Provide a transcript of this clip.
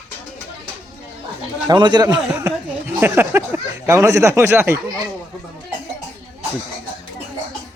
কেমন হয়েছে রান্না? কেমন হয়েছে দামশাই?